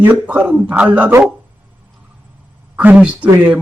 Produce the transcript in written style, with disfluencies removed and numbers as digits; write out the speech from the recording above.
역할은 달라도 그리스도의.